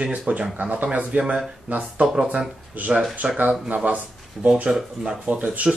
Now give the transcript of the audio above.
Niespodzianka. Natomiast wiemy na 100%, że czeka na Was voucher na kwotę 300.